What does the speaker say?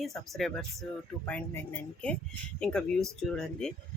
Subscribers 2.99K. ఇంకా views చూడండి.